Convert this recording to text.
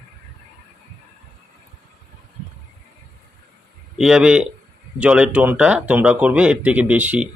এইভাবে জলের টোনটা তোমরা করবে, এর থেকে বেশি।